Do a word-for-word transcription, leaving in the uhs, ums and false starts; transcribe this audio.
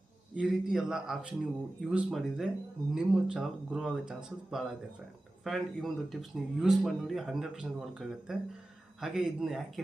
ಈ ರೀತಿ ಎಲ್ಲ ಆಪ್ಷನ್ ನೀವು ಯೂಸ್ ಮಾಡಿದರೆ ನಿಮ್ಮ ಚಾನಲ್ ಗ್ರೋ ಆಗೋ ಚಾನ್ಸಸ್ ಭಾಳ ಇದೆ ಫ್ರೆಂಡ್. ಫ್ರೆಂಡ್, ಈ ಒಂದು ಟಿಪ್ಸ್ ನೀವು ಯೂಸ್ ಮಾಡಿ ನೋಡಿ, hundred percent work ಆಗುತ್ತೆ. ಹಾಗೆ ಇದನ್ನ ಯಾಕೆ.